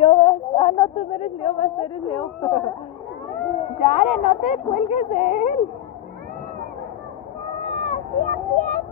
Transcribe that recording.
Leobas. Ah, no, tú no eres Leobas, eres Leo. Yare, no te cuelgues de él.